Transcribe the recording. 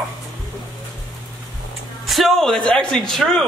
So, that's actually true.